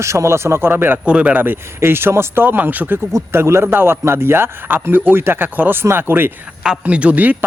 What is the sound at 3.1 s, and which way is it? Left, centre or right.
Speech, right.